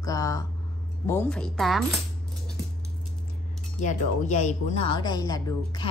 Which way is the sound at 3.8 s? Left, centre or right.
Left.